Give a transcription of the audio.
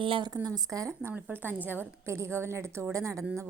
എല്ലാവർക്കും നമസ്കാരം. നമ്മളിപ്പോൾ തഞ്ചാവൂർ പെരികോവിലിനടുത്തൂടെ നടന്നു.